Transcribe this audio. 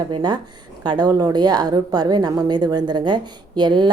அப்படின்னா கடவுளுடைய அருட்பார்வை நம்ம மீது விழுந்துருங்க. எல்லா.